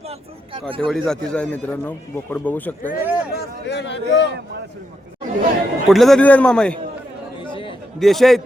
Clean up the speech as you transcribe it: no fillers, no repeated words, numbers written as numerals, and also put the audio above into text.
काटेवाडी जातीचा आहे मित्रांनो बोकड, बघू शकताय. कुठल्या जातीचा आहेत मामा हे? देशी आहेत.